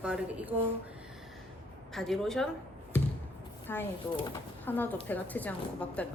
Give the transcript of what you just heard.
빠르게 이거 바디로션 다행히도 하나도 배가 트지 않고 막달.